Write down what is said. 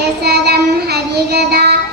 സദം ഹരികഥാ.